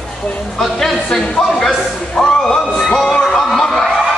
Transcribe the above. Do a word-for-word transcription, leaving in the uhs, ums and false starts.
The dancing fungus are once more among us.